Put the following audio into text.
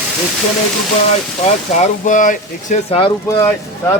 101 रुपये, 5, 6 रुपये, 106 रुपये, 7.